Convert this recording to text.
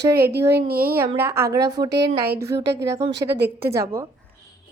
Ready হয়ে নিয়েই আমরা আগ্রা ফোর্টের নাইট ভিউটা কীরকম সেটা দেখতে যাব।